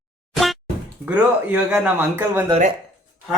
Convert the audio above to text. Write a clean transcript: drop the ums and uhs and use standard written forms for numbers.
ಗುರು, ಇವಾಗ ನಮ್ಮ ಅಂಕಲ್ ಬಂದವ್ರೆ.